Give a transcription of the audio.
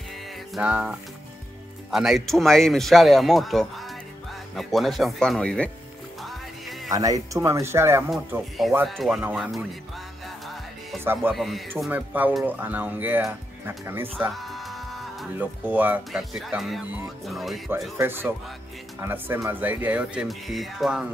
Na anaituma hii mishale ya moto na kuonesha mfano hivi. Anaituma mishale ya moto kwa watu wanaoamini, kwa sababu hapa Mtume Paulo anaongea na kanisa lililokuwa katika mji unaoitwa Efeso. Anasema zaidi ya yote mkiitwanga